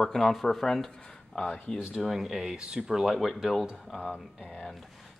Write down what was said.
Working on for a friend. He is doing a super lightweight build, and